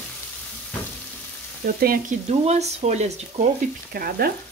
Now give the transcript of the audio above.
Eu tenho aqui duas folhas de couve picada.